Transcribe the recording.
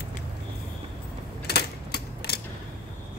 (no speech)